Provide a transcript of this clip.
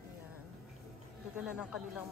Ayan. Gaganda ng kanilang